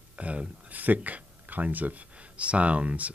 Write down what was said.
Thick kinds of sounds.